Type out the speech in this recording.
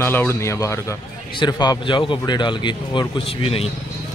Allowed नहीं है बाहर का, सिर्फ आप जाओ कपड़े डाल के और कुछ भी नहीं।